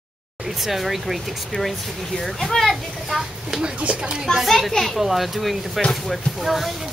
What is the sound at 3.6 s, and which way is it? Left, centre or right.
Speech, right.